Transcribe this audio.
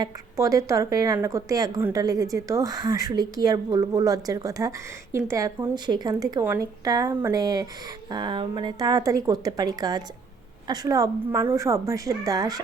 এক পদের তরকারি রান্না করতে 1 ঘন্টা লেগে যেত। আসলে কি আর বলবো, লজ্জার কথা। কিন্তু এখন সেখান থেকে অনেকটা মানে মানে তাড়াতাড়ি করতে পারি কাজ। আসলে মানুষ অভ্যাসের দাস।